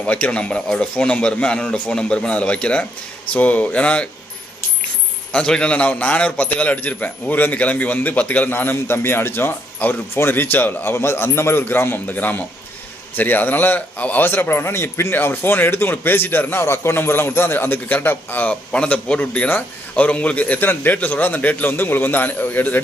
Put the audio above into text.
வைக்கிறோம் நம்பர், அவரோட ஃபோன் நம்பருமே அண்ணனோட ஃபோன் நம்பருமே நான் அதில் வைக்கிறேன். ஸோ ஏன்னா அதான் சொல்லிட்டேன்ல, நானே ஒரு 10 கால் அடிச்சிருப்பேன். ஊர்லேருந்து கிளம்பி வந்து 10 கால் நானும் தம்பியும் அடித்தோம். அவர் ஃபோனை ரீச் ஆகலை. அவர் மாதிரி அந்த மாதிரி ஒரு கிராமம் இந்த கிராமம், சரியா? அதனால் அவசரப்பட வேணாம். நீங்கள் பின் அவர் ஃபோனை எடுத்து உங்களுக்கு பேசிட்டாருன்னா அவர் அக்கௌண்ட் நம்பர்லாம் கொடுத்தா அந்த கரெக்டாக பணத்தை போட்டு விட்டீங்கன்னா அவர் உங்களுக்கு எத்தனை டேட்டில் சொல்கிறாரோ அந்த டேட்டில் வந்து உங்களுக்கு வந்து ரெடி.